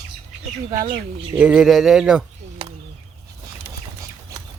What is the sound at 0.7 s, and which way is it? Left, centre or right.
Speech, centre.